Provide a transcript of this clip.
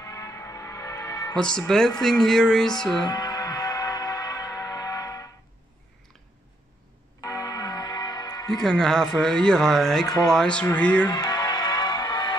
What's the bad thing here is you can have you have an equalizer here.